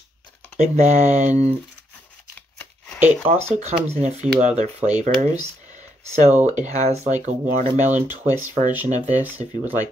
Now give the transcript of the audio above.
And then it also comes in a few other flavors. So it has like a watermelon twist version of this if you would like.